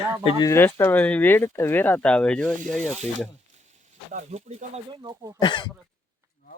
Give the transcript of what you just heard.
હજી રસ્તામાં વેરાતા આવે જો અહીંયા પડ્યો. ઝૂંપડી કરવા જોઈએ નોખો.